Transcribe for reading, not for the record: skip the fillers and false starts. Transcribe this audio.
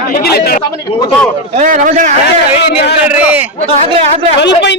ಸ್ವಲ್ಪ.